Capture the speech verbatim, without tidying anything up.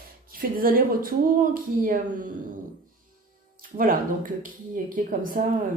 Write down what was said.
Qui fait des allers-retours, qui... Euh, voilà, donc qui, qui est comme ça.